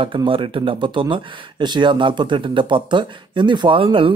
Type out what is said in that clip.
രാജാക്കന്മാർ 8:51, യെശയ്യാ 48:10 എന്നീ ഭാഗങ്ങൾ.